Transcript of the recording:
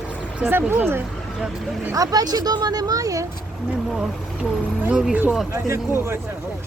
Забули? А печі вдома немає? Нема, нові хати. Нема.